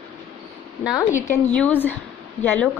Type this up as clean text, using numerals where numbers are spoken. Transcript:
Now you can use yellow.